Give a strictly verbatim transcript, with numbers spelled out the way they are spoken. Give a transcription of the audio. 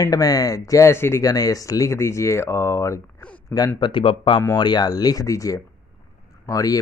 में जय श्री गणेश लिख दीजिए और गणपति बप्पा मोरया लिख दीजिए। और ये।